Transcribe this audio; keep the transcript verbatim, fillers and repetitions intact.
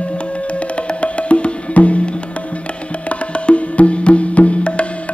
(no speech)